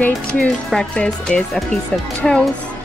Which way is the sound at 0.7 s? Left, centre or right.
Centre.